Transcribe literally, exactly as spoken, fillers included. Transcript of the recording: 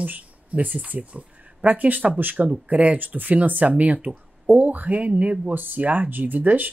Desse ciclo. Para quem está buscando crédito, financiamento ou renegociar dívidas,